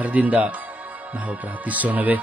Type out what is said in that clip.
ನಾವು ಪ್ರಾರ್ಥಿಸೋಣವೇ.